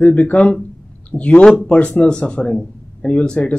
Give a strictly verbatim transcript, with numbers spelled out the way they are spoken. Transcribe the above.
will become your personal suffering, and you will say it is.